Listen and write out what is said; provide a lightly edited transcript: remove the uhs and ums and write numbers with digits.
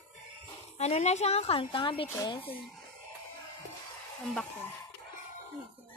Ano na siya nga kanta nga BTS? Ang bakla.